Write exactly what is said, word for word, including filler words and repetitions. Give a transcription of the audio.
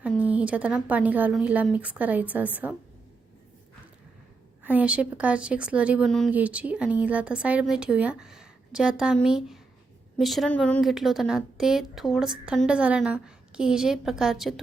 आणि ह्याच्यात ना पाणी घालून हिला मिक्स करायचं असं. आणि अशा प्रकारची एक स्लरी बनवून घ्यायची आणि हिला आता साईडमध्ये ठेवूया. जे आता आम्ही मिश्रण बनवून घेतलं होतं ना, ते थोडंसं थंड झालं ना की हे जे प्रकारचे.